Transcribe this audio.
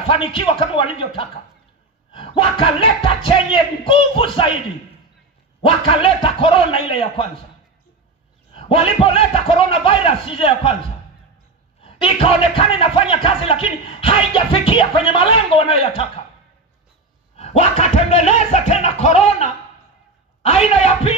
Fanikiwa kama walivyotaka, wakaleta chenye nguvu zaidi, wakaleta korona ile ya kwanza. Walipoleta corona virus ile ya kwanza, ikaonekana inafanya kazi, lakini haijafikia kwenye malengo wanayoyataka. Wakatengeneza tena korona aina ya pili.